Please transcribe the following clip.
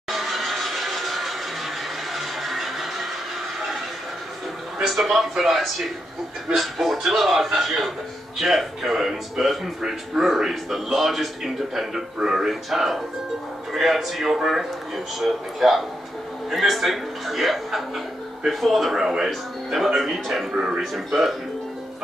Mr. Mumford, I assume. Mr. Portillo, I presume. Jeff co-owns Burton Bridge Breweries, the largest independent brewery in town. Can we go and see your brewery? You certainly can. In this thing? Yep. Before the railways, there were only 10 breweries in Burton.